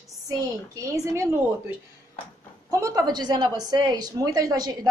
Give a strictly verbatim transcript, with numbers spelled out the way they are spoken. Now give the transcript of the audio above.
Sim, quinze minutos. Como eu estava dizendo a vocês, muitas das,